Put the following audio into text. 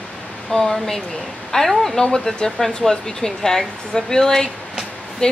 Or maybe. I don't know what the difference was between tags because I feel like they